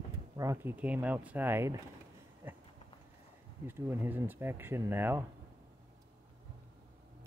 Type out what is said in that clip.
Rocky came outside. He's doing his inspection now.